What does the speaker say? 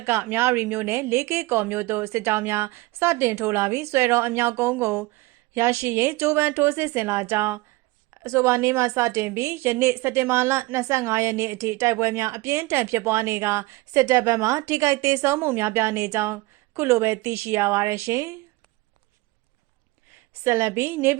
ကမြဝတီမြို့နယ်လေးကေကော်မြို့သို့စစ်ကြောင်းများစတင်ထိုးလာပြီးဆွဲတော်အမြောက်ကုန်းကိုရရှိရေးကြိုးပမ်းထိုးစစ်ဆင်လာကြောင်းအဆိုပါနေ့မှစတင်ပြီးယနေ့စက်တင်ဘာလ25ရက်နေ့အထိတိုက်ပွဲများအပြင်းအထန်ဖြစ်ပွားနေကာစစ်တပ်ဘက်မှထိခိုက်သေဆုံးမှုများပြားနေကြောင်းခုလိုပဲသိရှိရပါတယ်ရှင်။ဆက်လက်ပြီးနေ